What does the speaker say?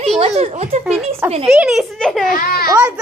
What's a Finny spinner? A Finny spinner! What's